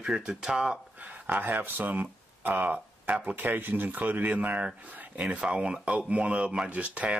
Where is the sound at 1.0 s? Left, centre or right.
Right.